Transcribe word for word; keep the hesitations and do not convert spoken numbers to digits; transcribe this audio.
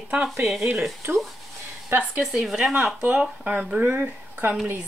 Tempérer le tout parce que c'est vraiment pas un bleu comme les